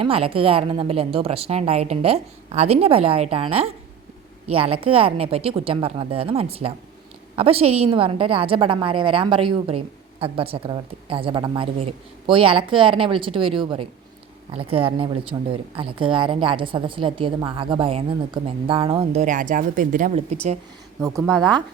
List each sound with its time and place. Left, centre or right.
0.0 s a woman's voice: right
21.0 s speech: centre